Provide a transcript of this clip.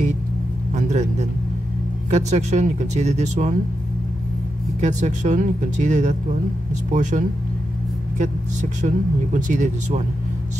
800. Then cut section, you consider this one. You cut section, you consider that one, this portion. Cut section, you consider this one.